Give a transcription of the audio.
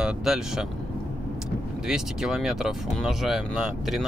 Дальше 200 километров умножаем на 13.